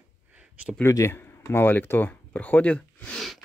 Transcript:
Чтоб люди, мало ли кто проходит.